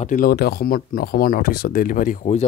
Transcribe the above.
গুৱাহাটীৰ লগতে অসমৰ নৰ্থ ইষ্টত ডেলিভাৰী হৈ যাব।